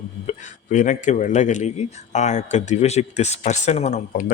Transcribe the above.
వెనక్కి వెళ్ళగలిగి ఆ యొక్క దివ్యశక్తి స్పర్శను మనం పొంద.